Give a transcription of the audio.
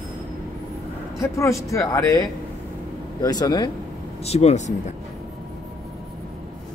테프론 시트 아래에 열선을 집어넣습니다.